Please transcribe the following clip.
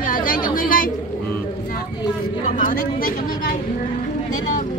Dành cho người gầy. Ừ. Dạ. Có máu đây cũng dành cho người gầy. Đây là.